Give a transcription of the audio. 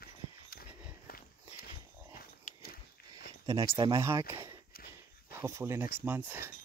The next time I hike, hopefully next month.